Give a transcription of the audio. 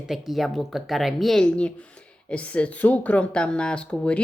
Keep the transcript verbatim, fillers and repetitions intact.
Такі яблука карамельні, з цукром там на сковорідці.